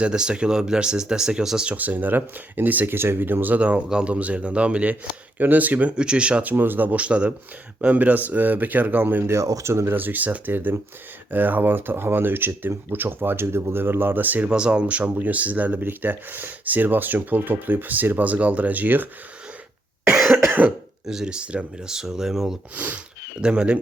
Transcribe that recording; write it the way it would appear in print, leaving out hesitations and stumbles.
Dəstək ola bilərsiniz. Dəstək olsanız çox sevinərəm. İndi isə keçək videomuza da qaldığımız yerdən davam eləyək. Gördüyünüz kimi 3 inşaatçımız da boşdadır. Mən biraz bekar qalmayım deyə oxçunu biraz yüksəltdirdim. Havanı 3 etdim. Bu çox vacibdir bu levellarda. Sihirbazı almışam. Bugün sizlərlə birlikdə sihirbaz üçün pul toplayıb sihirbazı qaldıracağıq. Üzr istəyirəm, biraz soyuq dəymə olub. Deməli,